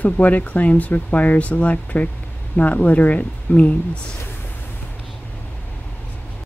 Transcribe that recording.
Of what it claims requires electric, not literate, means.